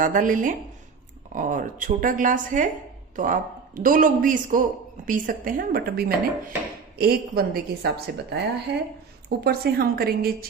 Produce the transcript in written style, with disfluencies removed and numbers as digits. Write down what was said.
ज़्यादा ले लें, और छोटा ग्लास है तो आप दो लोग भी इसको पी सकते हैं, बट अभी मैंने एक बंदे के हिसाब से बताया है। ऊपर से हम करेंगे।